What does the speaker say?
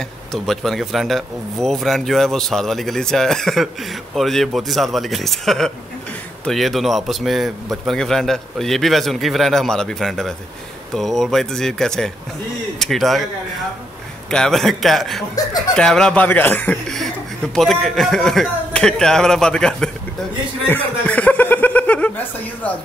तो बचपन के फ्रेंड है। वो फ्रेंड जो है वो साथ वाली गली से आया और ये बहुत ही साथ वाली गली से आया। तो ये दोनों आपस में बचपन के फ्रेंड है और ये भी वैसे उनकी फ्रेंड है, हमारा भी फ्रेंड है वैसे। तो और भाई तसीब कैसे है? ठीक ठाक। कैमरा बंद कर पुत, कैमरा बंद कर दे। ये मैं सैयद राज।